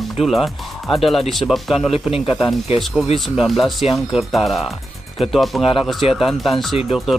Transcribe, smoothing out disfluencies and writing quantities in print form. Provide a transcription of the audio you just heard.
Abdullah adalah disebabkan oleh peningkatan kes COVID-19 yang ketara. Ketua Pengarah Kesihatan Tan Sri Dr.